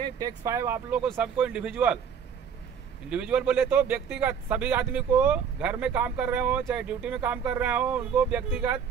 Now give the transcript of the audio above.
Takes 5 आप लोगों को सबको इंडिविजुअल, इंडिविजुअल बोले तो व्यक्तिगत, सभी आदमी को घर में काम कर रहे हो चाहे ड्यूटी में काम कर रहे हो, उनको व्यक्तिगत।